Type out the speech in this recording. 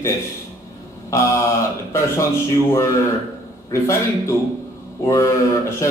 The persons you were referring to were a